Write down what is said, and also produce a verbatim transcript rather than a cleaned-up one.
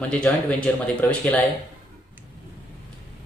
म्हणजे जॉईंट व्हेंचरमध्ये प्रवेश केला आहे.